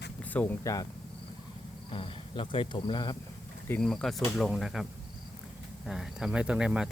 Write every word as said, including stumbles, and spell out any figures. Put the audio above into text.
สูงจาก อ่าเราเคยถมแล้วครับ ดินมันก็ทรุดลงนะครับ อ่าทำให้ต้องได้มา